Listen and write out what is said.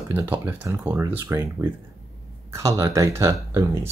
Up in the top left hand corner of the screen with color data only.